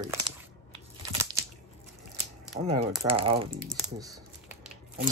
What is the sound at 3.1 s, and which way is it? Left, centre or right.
Speech, centre.